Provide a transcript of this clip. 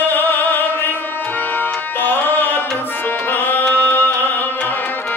تال سہاوا۔